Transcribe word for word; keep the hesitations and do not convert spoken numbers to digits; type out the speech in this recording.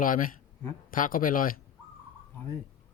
ลอยไหม ฮะ พระก็ไปลอย ไป